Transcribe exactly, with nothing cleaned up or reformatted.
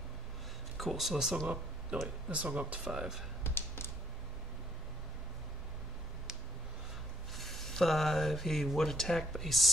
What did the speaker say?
Cool, so this will go up, no wait, this will go up to five. Five, he would attack, but he's